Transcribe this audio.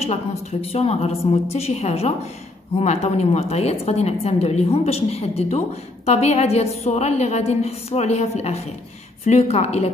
La construction، ما غنرسمو حتى شي حاجة، هما عطاوني معطيات غادي نعتمدوا عليهم باش نحددوا الطبيعة ديال الصورة اللي غادي نحصلوا عليها في الأخير. في le cas الا.